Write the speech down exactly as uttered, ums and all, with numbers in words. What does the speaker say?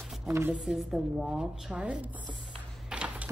And this is the wall charts.